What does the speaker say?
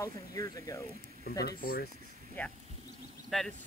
Years ago. From burnt forests? Yeah. That is